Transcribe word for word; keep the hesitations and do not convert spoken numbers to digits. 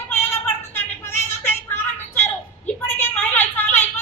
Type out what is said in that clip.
ఉపయోగపడుతుందండి. పదహైదో తేదీ ప్రారంభించారు. ఇప్పటికే మహిళలు చాలా ఇబ్బందులు.